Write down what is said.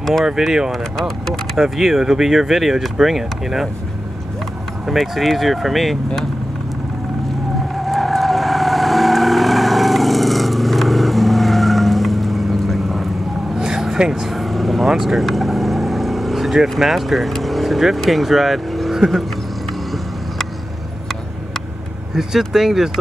More video on it. Oh, cool. Of you. It'll be your video. Just bring it, you know? Nice. It makes it easier for me. Yeah. Looks like fun. Thing's a monster. It's a drift master. It's a Drift King's ride. It's just thing just